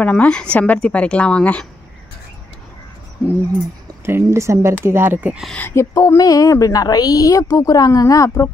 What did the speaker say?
இப்போ நம்ம செம்பருத்தி பறிக்கலாம் வாங்க. 2 செம்பருத்தி தான் இருக்குது. எப்போவுமே அப்படி நிறைய பூக்குறாங்கங்க. அப்புறம்.